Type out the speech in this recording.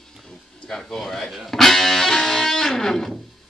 It's kind of cool, right? Yeah.